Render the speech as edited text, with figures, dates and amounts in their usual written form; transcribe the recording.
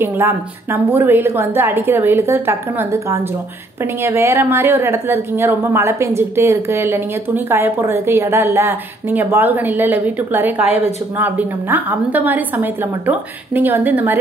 ஓகேங்களா? நம்ம ஊர் வெயிலுக்கு வந்து அடிக்கிற வெயிலுக்கு டக்குன்னு வந்து காஞ்சிரும். இப்போ நீங்கள் வேறு மாதிரி ஒரு இடத்துல இருக்கீங்க, ரொம்ப மழை பெஞ்சிக்கிட்டே இருக்குது, இல்லை நீங்கள் துணி காய போடுறதுக்கு இடம் இல்லை, நீங்கள் பால்கனியில் இல்லை வீட்டுக்குள்ளாரே காய வச்சுக்கணும் அப்படின்னம்னா அந்த மாதிரி சமயத்தில் மட்டும் நீங்கள் வந்து இந்த மாதிரி